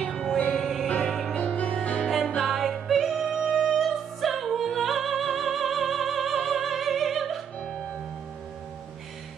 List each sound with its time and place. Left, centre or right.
0.0 s music: centre
0.5 s music: centre
0.9 s music: centre
1.3 s music: left
2.2 s music: centre